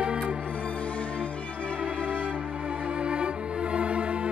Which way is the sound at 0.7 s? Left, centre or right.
Left.